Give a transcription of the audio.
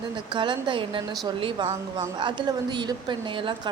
இந்த கலந்த எண்ணெய்னு சொல்லி வாங்குவாங்க. அதில் வந்து இலுப்பெண்ணெயெல்லாம்.